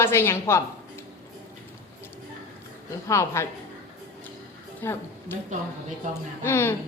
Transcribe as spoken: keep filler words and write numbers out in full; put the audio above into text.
ใส่หยังพร้อม ข้าวผัด ครับ ใบตองกับใบตองนา อืม